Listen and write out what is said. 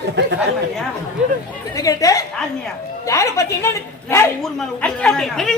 யார் நீ? என்ன கேட்டு? யார் நீ? யாரை பத்தி என்ன? ஊர் மேல விட்டு.